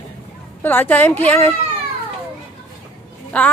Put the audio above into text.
Tôi lại cho em kia ăn đi. Đó.